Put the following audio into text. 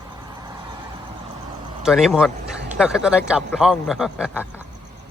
ตัวนี้หมด แล้วก็จะได้กลับห้องเนาะ